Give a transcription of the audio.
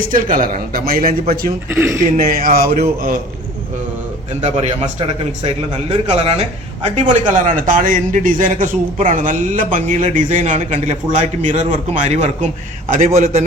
Pastel കളറാണ് കേട്ടോ. മൈലാഞ്ചി പച്ചയും പിന്നെ ഒരു എന്താ പറയുക, മസ്റ്റർഡൊക്കെ മിക്സ് ആയിട്ടുള്ള നല്ലൊരു കളറാണ്. അടിപൊളി കളറാണ്. താഴെ എന്റെ ഡിസൈനൊക്കെ സൂപ്പറാണ്. നല്ല ഭംഗിയുള്ള ഡിസൈനാണ്. കണ്ടില്ലേ, ഫുള്ളായിട്ട് മിറർ വർക്കും അരി വർക്കും അതേപോലെ തന്നെ.